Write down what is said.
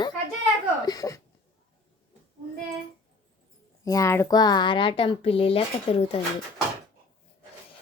Cut చేయకు. ఉందే. యాడుకో ఆరాటం పిల్లి లెక్క తిరుగుతుంది.